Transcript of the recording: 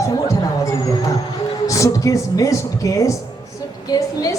मोठ्या आवाज येऊ द्या. हा, सुटकेस में सुटकेस. सुटकेस में.